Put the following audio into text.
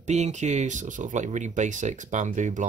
B&Q sort of like really basics bamboo